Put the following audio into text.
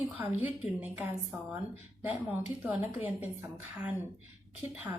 มีความยืดหยุ่นในการสอน และมองที่ตัวนักเรียนเป็นสำคัญ คิดหา